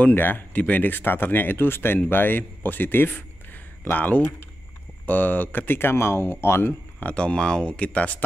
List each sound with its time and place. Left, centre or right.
0.0 s speech: left
7.2 s speech: centre